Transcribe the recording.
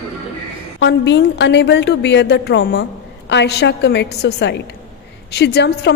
On being unable to bear the trauma, Aisha commits suicide. She jumps from